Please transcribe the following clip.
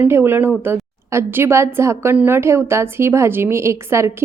ठेवलं नव्हतं. अजिबात झाकण न ठेवताच ही भाजी मी एकसारखी.